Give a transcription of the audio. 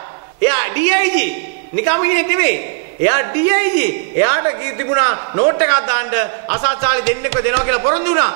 එයා DIG නිකම්ම කෙනෙක් නෙමෙයි. එයා DIG. එයාට තිබුණා නෝට් එකක් දාන්න අසාද් සාලි දෙන්නෙක්ව දෙනවා කියලා පොරොන්දු වුණා.